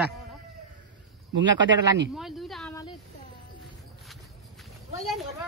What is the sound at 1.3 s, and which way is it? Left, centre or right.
Speech, right.